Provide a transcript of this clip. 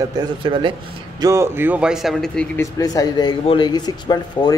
करते हैं। सबसे पहले जो Vivo Y73 की डिस्प्ले साइज रहेगी वो रहेगी 6.4।